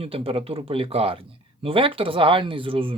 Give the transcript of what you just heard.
Температуру по лікарні. Ну, вектор загальний зрозумілий.